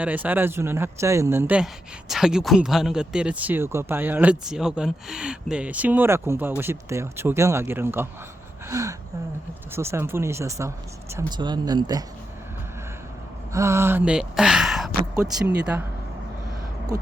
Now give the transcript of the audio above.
나라에서 알아주는 학자였는데 자기 공부하는 거 때려치우고 biology 혹은 네, 식물학 공부하고 싶대요. 조경학 이런 거. 소소한 분이셔서 참 좋았는데. 아, 네. 벚꽃입니다.